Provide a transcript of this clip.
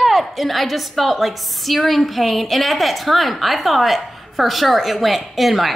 And I just felt like searing pain. And at that time, I thought for sure it went in my